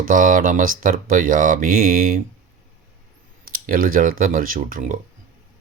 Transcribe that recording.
நமஸ்தர்ப்பயாமி. எள்ளு ஜலத்தை மறிச்சு விட்ருங்கோ.